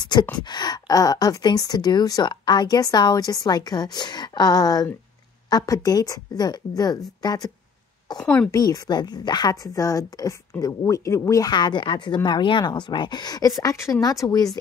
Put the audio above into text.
Of things to do. So I guess I'll just like update that corned beef that had we had at the Mariano's, right? It's actually not with